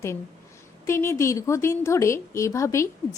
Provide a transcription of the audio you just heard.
তিনি দীর্ঘদিন ধরে এভাবেই।